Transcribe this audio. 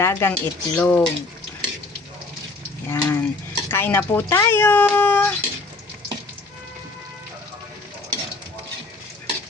Nilagang itlog. Yan. Kain na po tayo!